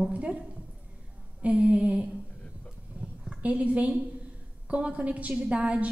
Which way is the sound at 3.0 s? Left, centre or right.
Right.